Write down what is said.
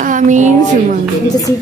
Amin semua.